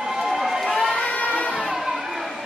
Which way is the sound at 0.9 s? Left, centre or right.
Left.